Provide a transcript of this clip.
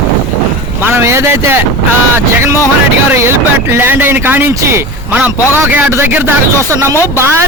మనం ఏదైతే జగన్మోహన్ రెడ్డి గారు హెలిప్యాడ్ ల్యాండ్ అయిన కానించి మనం పొగాకు యార్డు దగ్గర దాకా చూస్తున్నాము. భారీ